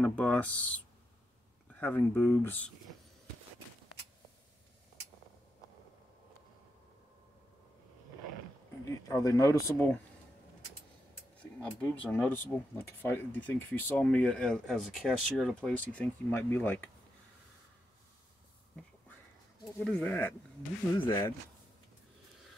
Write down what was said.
A bus, having boobs. Are they noticeable? I think my boobs are noticeable. Like, do you think if you saw me as a cashier at a place, you think you might be like, what is that? What is that?